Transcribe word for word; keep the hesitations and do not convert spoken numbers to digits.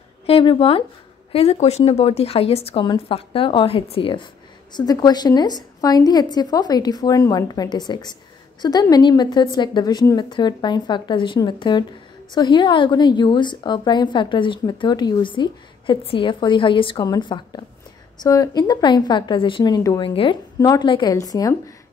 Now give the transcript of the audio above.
Hey everyone, here's a question about the highest common factor or H C F. So the question is, find the H C F of eighty-four and one twenty-six. So there are many methods like division method, prime factorization method. So here I'm gonna use a prime factorization method to use the H C F or the highest common factor. So in the prime factorization, when you're doing it, not like L C M,